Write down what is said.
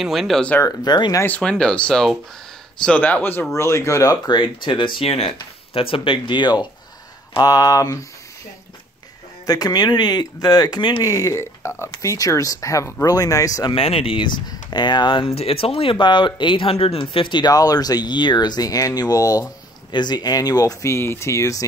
Windows are very nice windows. So that was a really good upgrade to this unit. That's a big deal. The community features have really nice amenities, and it's only about $850 a year is the annual fee to use the